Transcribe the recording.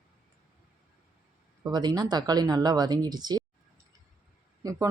இப்போ பார்த்திங்கன்னா தக்காளி நல்லா வதங்கிடுச்சு. இப்போ